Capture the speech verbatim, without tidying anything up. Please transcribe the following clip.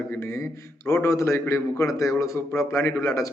இருக்குன்னு. ரோட்டோரத்தில் இருக்கக்கூடிய முக்கோணத்தை எவ்வளோ சூப்பராக பிளானட் உள்ள அட்டாச்.